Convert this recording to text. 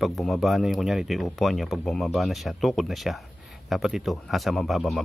Pag bumaba na yung, kunyari ito yung upuan nyo, pag bumaba na siya, tukod na siya. Dapat ito, nasa mababa.